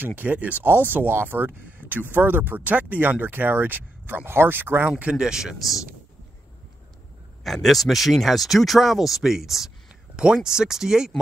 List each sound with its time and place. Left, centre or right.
0.0 s speech: right
0.7 s speech: right
4.8 s speech: right
5.1 s speech: centre
7.4 s speech: centre